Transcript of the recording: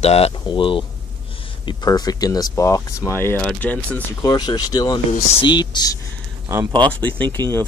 That will be perfect in this box. My Jensens, of course, are still under the seat. I'm possibly thinking of